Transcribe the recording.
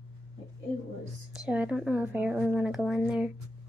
It was. So I don't know if I really want to go in there.